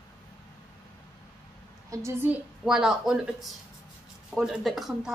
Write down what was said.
ሕጂ እዚ ዋላ ቆልዑት ደቅኽን።